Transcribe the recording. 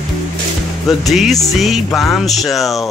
The DC Bombshell.